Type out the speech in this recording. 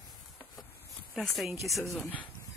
De asta e închisă zona.